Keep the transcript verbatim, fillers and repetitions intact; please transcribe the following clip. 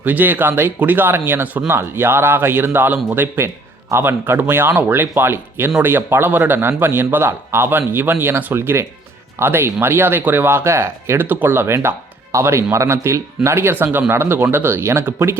விஜயகாந்தை குடிகாரன் என சொன்னால் யாராக இருந்தாலும் உதைப்பேன். அவன் கடுமையான உழைப்பாளி, என்னுடைய பல வருட நண்பன் என்பதால் அவன் இவன் என சொல்கிறேன். அதை மரியாதை குறைவாக எடுத்துக்கொள்ள வேண்டாம். அவரின் மரணத்தில் நடிகர் சங்கம் நடந்து கொண்டது எனக்கு பிடிக்க.